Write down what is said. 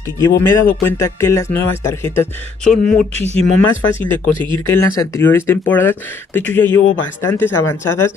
Que llevo me he dado cuenta que las nuevas tarjetas son muchísimo más fácil de conseguir que en las anteriores temporadas. De hecho, ya llevo bastantes avanzadas.